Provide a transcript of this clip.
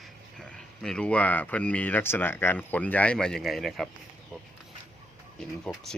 ไม่รู้ว่าเพิ่นมีลักษณะการขนย้ายมายังไงนะครับพวก หินพวก